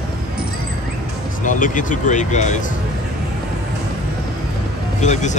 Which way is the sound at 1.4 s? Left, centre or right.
Left.